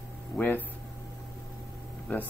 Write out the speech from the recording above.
with the